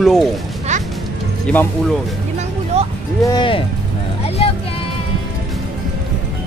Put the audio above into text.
Ulo. Hah? Imam Ulo. Limang pulo. Iya. Nah. Halo guys.